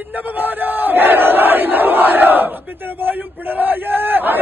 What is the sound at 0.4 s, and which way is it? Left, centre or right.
Crowd, right.